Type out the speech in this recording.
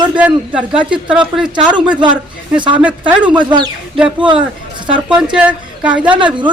બેન દરગાજી તરફની 4 ઉમેદવાર ને સામે 3 ઉમેદવાર. ડેપો સરપંચે કાયદાના વિરોધ.